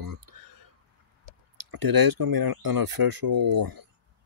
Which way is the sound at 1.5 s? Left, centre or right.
Right.